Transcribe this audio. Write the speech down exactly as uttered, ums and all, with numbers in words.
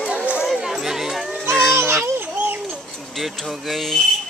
मेरी मेरी माँ डेथ हो गई।